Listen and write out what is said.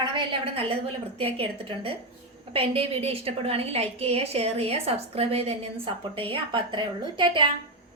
കണവയെല്ലാം ഇവിടെ നല്ലതുപോലെ വൃത്തിയാക്കി എടുത്തിട്ടുണ്ട്. അപ്പോൾ എന്റെ ഈ വീഡിയോ ഇഷ്ടപ്പെടുവാണെങ്കിൽ ലൈക്ക് ചെയ്യുക, ഷെയർ ചെയ്യുക, സബ്സ്ക്രൈബ് ചെയ്ത് എന്നെ ഒന്ന് സപ്പോർട്ട് ചെയ്യുക. അപ്പോൾ അത്രയേ ഉള്ളൂ. ടാറ്റാ.